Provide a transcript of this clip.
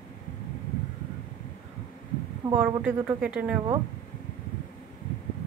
বরবটি দুটো কেটে নেব।